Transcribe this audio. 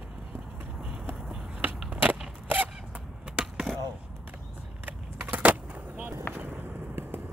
Oh.